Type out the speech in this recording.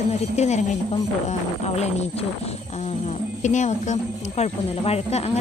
ഒരിത്തിരി നേരം കഴിഞ്ഞപ്പം അവൾ എണീച്ചു. പിന്നെ അവൾക്ക് കുഴപ്പമൊന്നുമില്ല, വഴക്ക് അങ്ങനെ.